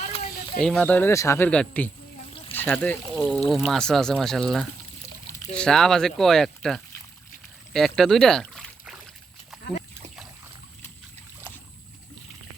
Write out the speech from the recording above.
এই মাথা হলো যে সাপের গাঠটি, সাথে ও মাছও আছে মাশাল্লাহ। সাপ আছে কয় একটা, একটা দুইটা।